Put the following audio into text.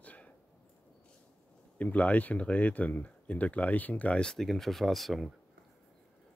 Im gleichen Reden, in der gleichen geistigen Verfassung.